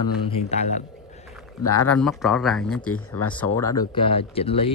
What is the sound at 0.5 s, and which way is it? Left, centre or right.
Speech, left.